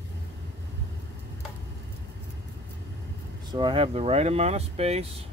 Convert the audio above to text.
So I have the right amount of space.